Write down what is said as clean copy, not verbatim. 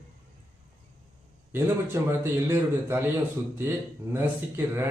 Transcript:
எலுமிச்சம்பழத்தை எல்லோருடைய தலையும் சுற்றி நசுக்கி.